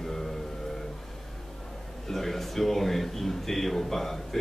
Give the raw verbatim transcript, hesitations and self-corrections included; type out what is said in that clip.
La relazione intero parte.